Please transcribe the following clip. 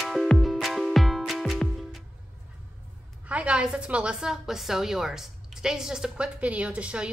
Hi guys, it's Melissa with Sew Yours. Today's just a quick video to show you